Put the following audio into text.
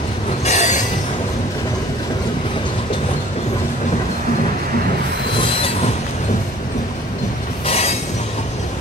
(no speech)